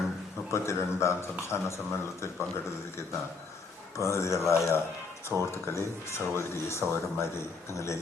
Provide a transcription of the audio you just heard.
32-ാം സംസ്ഥാന സമ്മേളനത്തിൽ പങ്കെടുത്തിരിക്കുന്ന പ്രതിനിധികളായ സുഹൃത്തുക്കളെ, സഹോദരി സഹോദരന്മാരെ, നിങ്ങളെ.